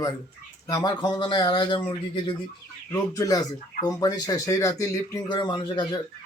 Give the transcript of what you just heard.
পারবে। আমার ক্ষমতা নাই 2500 মুরগিকে যদি রোগ চলে আসে, কোম্পানি সেই রাতেই লিফটিং করে মানুষের কাছে।